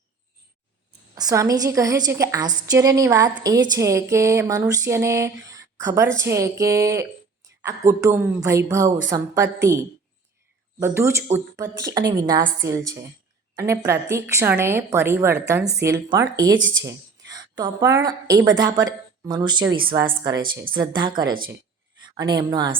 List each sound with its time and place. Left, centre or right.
1.1 s a woman's voice: centre